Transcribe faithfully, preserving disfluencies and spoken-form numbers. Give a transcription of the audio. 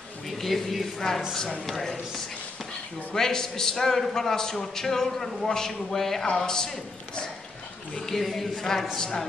We give you thanks and praise. Your grace bestowed upon us, your children, washing away our sins. We give you thanks and